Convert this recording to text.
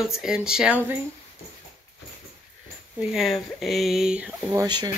Built-in shelving. We have a washer.